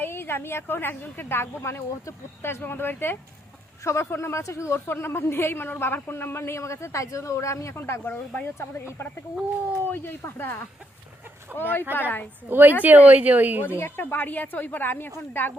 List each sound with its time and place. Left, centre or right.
0.0 s a woman's voice: left
11.5 s a woman's voice: left
12.5 s speech: right
13.7 s a woman's voice: left